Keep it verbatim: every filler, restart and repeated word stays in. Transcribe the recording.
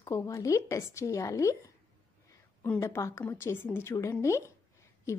కోవాలి, టెస్ట్ చేయాలి. ఉండపాకం వచ్చేసింది చూడండి. ఈ